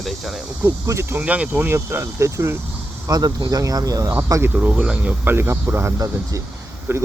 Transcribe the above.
있잖아요. 굳이 통장에 돈이 없더라도 대출 받은 통장에 하면 압박이 들어오걸랑요. 빨리 갚으라 한다든지. 그리고.